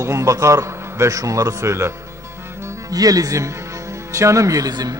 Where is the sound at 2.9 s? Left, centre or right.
Right.